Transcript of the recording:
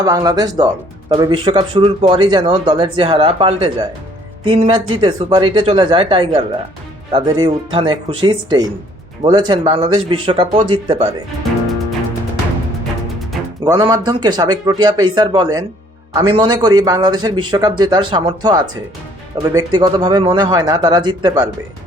বাংলাদেশ দল। তবে বিশ্বকাপ শুরুর পরই যেন দলের চেহারা পাল্টে যায়। 3 ম্যাচ জিতে সুপার এইটে চলে যায় টাইগাররা। তাদের এই উত্থানে খুশি স্টেইন। বলেছেন, বাংলাদেশ বিশ্বকাপও জিততে পারে। গণমাধ্যমকে সাবেক প্রোটিয়া পেসার বলেন, আমি মনে করি বাংলাদেশের বিশ্বকাপ জেতার সামর্থ্য আছে, তবে ব্যক্তিগতভাবে মনে হয় না তারা জিততে পারবে।